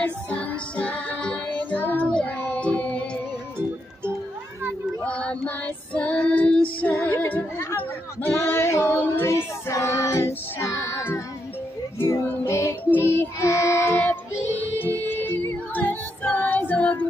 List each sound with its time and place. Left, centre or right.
0.0 s music: centre
2.0 s child singing: centre
5.0 s child singing: centre
5.9 s female singing: centre
7.5 s child singing: left
12.3 s music: left
12.9 s child singing: left